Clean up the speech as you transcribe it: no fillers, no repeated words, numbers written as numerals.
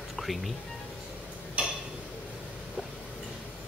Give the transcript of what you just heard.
Creamy.